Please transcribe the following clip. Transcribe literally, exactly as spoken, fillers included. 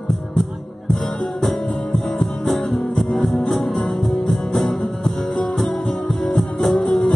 (no speech)